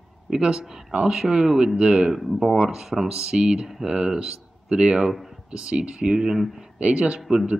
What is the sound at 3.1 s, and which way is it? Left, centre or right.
Speech, right.